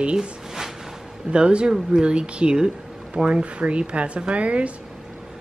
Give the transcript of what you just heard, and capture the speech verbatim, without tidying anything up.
These, those are really cute. Born Free pacifiers.